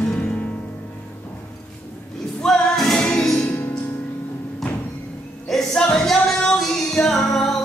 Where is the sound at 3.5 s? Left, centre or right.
Left.